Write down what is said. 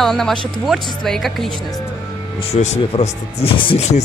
На ваше творчество и как личность? Ничего себе, просто сильные.